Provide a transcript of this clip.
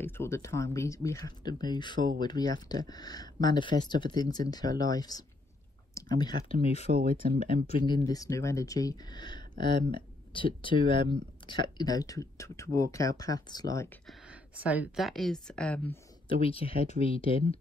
All the time. We have to move forward. We have to manifest other things into our lives, and we have to move forward and bring in this new energy to walk our paths like. So that is the week ahead reading.